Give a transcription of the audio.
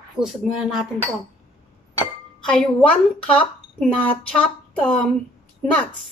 Usod muna natin to. Ay 1 cup na chopped nuts.